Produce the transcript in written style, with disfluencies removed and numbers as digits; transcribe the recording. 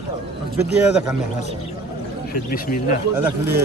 بدي هذاك عمي حسن. شد بسم الله. هذاك اللي.